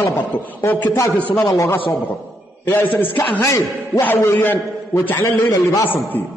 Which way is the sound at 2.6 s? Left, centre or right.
Left.